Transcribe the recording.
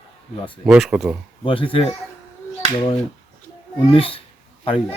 আছে। বয়স কত? বয়স হচ্ছে ধরো 19 পারি যায়।